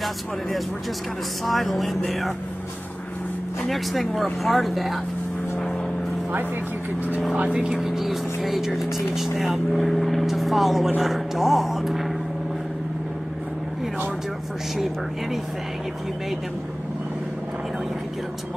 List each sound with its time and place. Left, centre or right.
1.4 s speech: centre
3.6 s speech: centre
7.3 s speech: right
7.8 s speech: centre